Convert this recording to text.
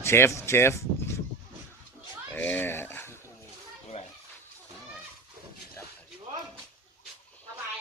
เชฟ เชฟ เออ